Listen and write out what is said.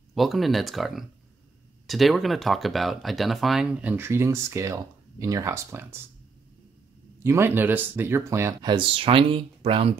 Welcome to Ned's Garden. Today we're going to talk about identifying and treating scale in your houseplants. You might notice that your plant has shiny brown